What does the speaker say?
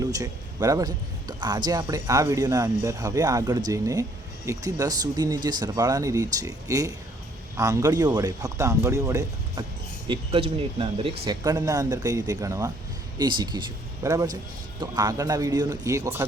છે, બરાબર છે? તો આજે આપણે આ વિડીયોના અંદર હવે આગળ જઈને 1થી 10 સુધીની જે સરવાળાની રીત છે એ આંગળીઓ વડે, ફક્ત આંગળીઓ વડે એક જ મિનિટના અંદર, એક સેકન્ડના અંદર કઈ રીતે ગણવા એ શીખીશું, બરાબર છે? તો આગળના વિડીયોનું એક વખત.